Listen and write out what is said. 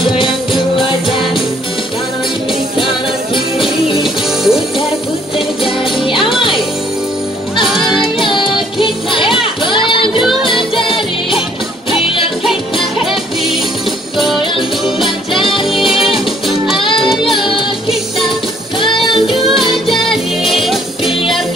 Goyang dua jari, kanan kiri kanan kiri, putar putar jadi awai. Ayo kita goyang dua jari, biar kita happy. Goyang dua jari. Ayo kita goyang dua jari, biar.